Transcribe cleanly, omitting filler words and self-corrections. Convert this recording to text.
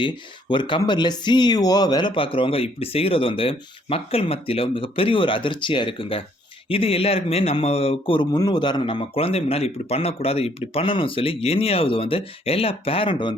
ஒரு கம்பெனியில் சிஇஓ வேலை பார்க்குறவங்க இப்படி செய்கிறது வந்து மக்கள் மத்தியில் மிகப்பெரிய ஒரு அதிர்ச்சியாக இருக்குங்க. இது எல்லாருக்குமே நமக்கு ஒரு முன் உதாரணம். நம்ம குழந்தை முன்னால் இப்படி பண்ணக்கூடாது, இப்படி பண்ணணும்னு சொல்லி இனியாவது வந்து எல்லா பேரண்ட் வந்து.